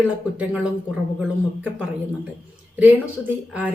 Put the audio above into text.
കുറ്റങ്ങളും കുറവുകളും ഒക്കെ പറയുന്നുണ്ട്. രേണുസുധി.